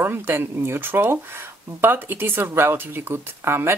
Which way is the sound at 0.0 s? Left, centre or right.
Right.